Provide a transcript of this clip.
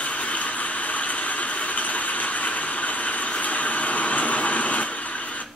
(no speech)